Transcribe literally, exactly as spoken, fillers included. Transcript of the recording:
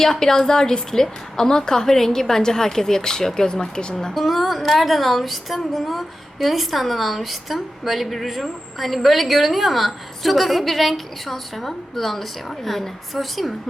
Siyah biraz daha riskli ama kahverengi bence herkese yakışıyor göz makyajında. Bunu nereden almıştım? Bunu Yunanistan'dan almıştım. Böyle bir rujum. Hani böyle görünüyor ama çok Sür bakalım. Hafif bir renk. Şu an süremem. Dudağımda şey var. Ha. Yine. Swatchlayayım mı?